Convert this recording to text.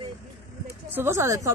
So those are the top.